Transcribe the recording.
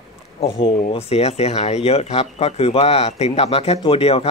โอ้โหเสียหายเยอะครับก็คือว่าติดอันดับมาแค่ตัวเดียวครับ